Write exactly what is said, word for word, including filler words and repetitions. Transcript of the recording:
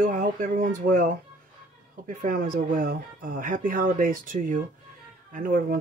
I hope everyone's well. Hope your families are well. Uh, happy holidays to you. I know everyone's